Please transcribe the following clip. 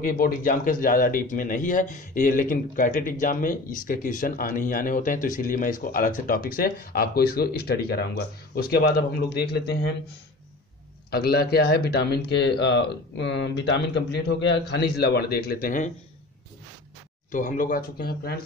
Board exam के ज़्यादा deep में नहीं है ये, लेकिन कैटेट एग्जाम में इसके क्वेश्चन आने ही आने होते हैं, तो इसीलिए मैं इसको अलग से टॉपिक से आपको इसको स्टडी कराऊंगा। उसके बाद अब हम लोग देख लेते हैं अगला क्या है, विटामिन कंप्लीट हो गया, खनिज लवण देख लेते हैं। तो हम लोग आ चुके हैं फ्रेंड्स।